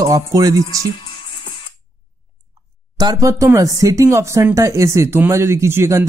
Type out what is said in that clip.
Of করে দিচ্ছি। তারপর তোমরা সেটিং অপশানটা এসে তোমরা যদি কিছু এখান